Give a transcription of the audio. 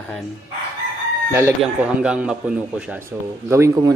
Lalagyan ko hanggang mapuno ko siya. So, gawin ko muna.